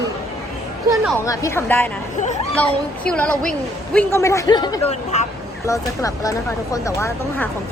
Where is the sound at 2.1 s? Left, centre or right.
Centre.